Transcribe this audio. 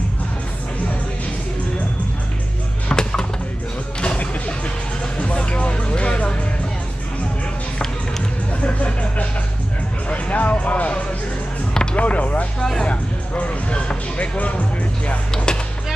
There you go. Right now, Roto, right? Roto. Yeah. Roto. So make one, yeah.